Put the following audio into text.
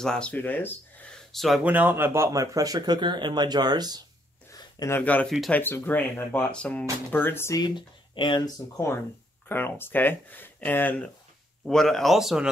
Last few days. So I went out and I bought my pressure cooker and my jars, and I've got a few types of grain. I bought some birdseed and some corn kernels, okay? And what I also,